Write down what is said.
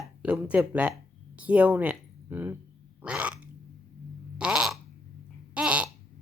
เริ่มเจ็บแล้วเขี้ยวเนี่ย